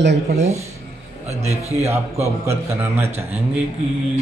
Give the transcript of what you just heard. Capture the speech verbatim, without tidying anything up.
लग पड़े। देखिए, आपको अवगत कराना चाहेंगे कि।